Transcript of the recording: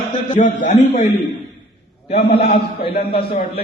जेव्हा जाणीव पाहिली तेव्हा मला आज पहिल्यांदा असं वाटलं.